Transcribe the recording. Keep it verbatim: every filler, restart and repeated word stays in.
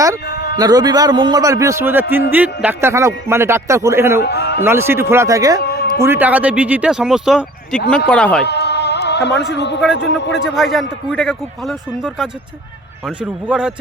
না রবিবার, মঙ্গলবার, বৃহস্পতিবার তিন দিন ডাক্তারখানা মানে ডাক্তার খোলা, এখানে নলেজ সিটি খোলা থাকে। কুড়ি টাকাতে বিজিতে সমস্ত ট্রিটমেন্ট করা হয়। হ্যাঁ, মানুষের উপকারের জন্য করেছে ভাইজান, তো কুড়ি টাকা খুব ভালো সুন্দর কাজ হচ্ছে, মানুষের উপকার হচ্ছে।